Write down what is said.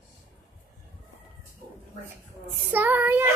So yeah.